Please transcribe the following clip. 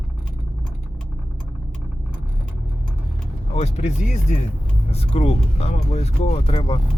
А ось при з'їзді з кругу нам обов'язково треба.